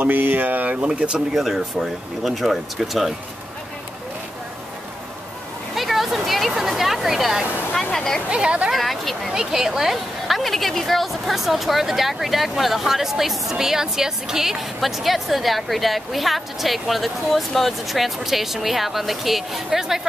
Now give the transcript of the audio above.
Let me get something together here for you. You'll enjoy it. It's a good time. Hey girls, I'm Danny from the Daiquiri Deck. I'm Heather. Hey Heather. And I'm Caitlin. Hey Caitlin. I'm going to give you girls a personal tour of the Daiquiri Deck, one of the hottest places to be on Siesta Key. But to get to the Daiquiri Deck, we have to take one of the coolest modes of transportation we have on the Key. Here's my friend.